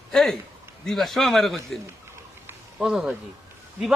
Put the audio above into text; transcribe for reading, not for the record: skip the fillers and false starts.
এই, দিবার সময় আমারে কইছলে নি? ও চাচাজি, দিবার।